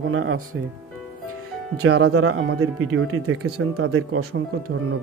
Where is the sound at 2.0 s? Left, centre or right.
Right.